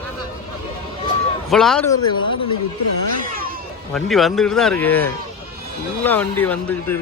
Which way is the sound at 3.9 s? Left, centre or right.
Centre.